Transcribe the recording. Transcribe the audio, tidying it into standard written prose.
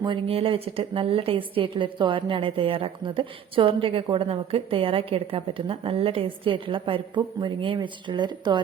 മുരിങ്ങയില വെച്ചിട്ട് നല്ല ടേസ്റ്റി ആയിട്ടുള്ളൊരു തോരനാണ് തയ്യാറാക്കുന്നത്. ചോറിന്റെയൊക്കെ കൂടെ നമുക്ക് തയ്യാറാക്കിയെടുക്കാൻ പറ്റുന്ന നല്ല ടേസ്റ്റി ആയിട്ടുള്ള പരിപ്പും മുരിങ്ങയും വെച്ചിട്ടുള്ളൊരു തോരൻ.